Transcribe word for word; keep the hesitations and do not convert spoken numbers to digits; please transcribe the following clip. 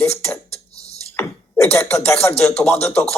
Lifted. এটা একটা দেখার যে তোমাদের তো।